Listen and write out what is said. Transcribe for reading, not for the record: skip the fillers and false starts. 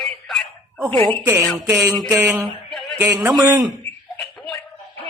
โอ้โห เก่งเก่งเก่งเก่งนะมึง